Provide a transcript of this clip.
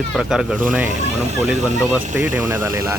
प्रकार घडू नये म्हणून पोलीस बंदोबस्तही ठेवण्यात आलेला आहे.